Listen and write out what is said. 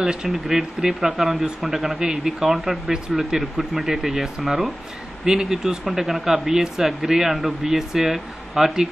Assistant grade 3 ప్రకారం చూసుకుంటే కనుక ఇది కాంట్రాక్ట్ బేస్డ్లో అయితే రిక్రూట్మెంట్ అయితే చేస్తున్నారు. దీనికి చూసుకుంటే కనుక BSc agri and BSc.